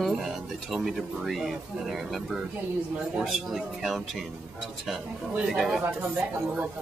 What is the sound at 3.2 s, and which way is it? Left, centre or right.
Speech, centre.